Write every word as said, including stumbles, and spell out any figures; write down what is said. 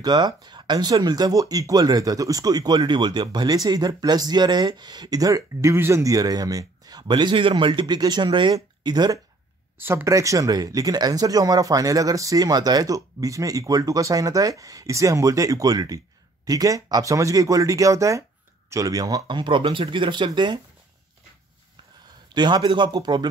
का आंसर मिलता है वो इक्वल रहता है, तो उसको इक्वालिटी बोलते हैं। भले से इधर प्लस दिया रहे, इधर डिवीजन दिया रहे हमें, भले से इधर मल्टीप्लिकेशन रहे, इधर सब्ट्रैक्शन रहे, लेकिन आंसर जो हमारा फाइनल अगर सेम आता है तो बीच में इक्वल टू का साइन आता है, इसे हम बोलते हैं इक्वालिटी। ठीक है, आप समझ गए इक्वालिटी क्या होता है। चलो अभी हम हम प्रॉब्लम सेट की तरफ चलते हैं। तो यहाँ पे देखो आपको प्रॉब्लम।